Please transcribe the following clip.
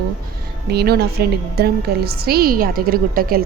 నేను నా ఫ్రెండ్ ఇద్దరం కలిసి యాదగిరి గుట్టకి.